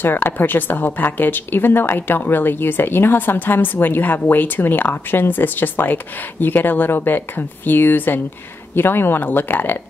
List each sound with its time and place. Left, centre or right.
0.0 s a woman's voice: left